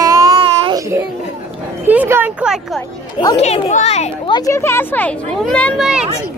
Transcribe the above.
He's going quick, quick. Okay, what? What's your catchphrase? Remember, it's